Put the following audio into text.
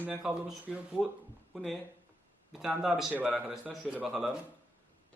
Kablomuz çıkıyor. Bu ne? Bir tane daha bir şey var arkadaşlar. Şöyle bakalım.